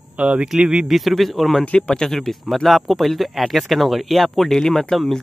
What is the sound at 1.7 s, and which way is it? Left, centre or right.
Speech, centre.